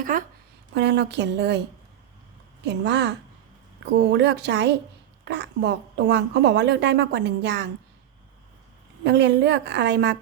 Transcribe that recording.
คะ เพราะฉะนั้นเราเขียนเลย เขียนว่า ครูเลือกใช้กระบอกตวง เขาบอกว่าเลือกได้มากกว่า1อย่าง นักเรียนเลือกอะไรมา